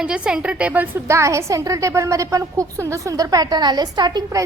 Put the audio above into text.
म्हणजे centre table सुद्धा आहे. सेंटर टेबलमध्ये पण खूप सुंदर सुंदर पॅटर्न आले. Starting price.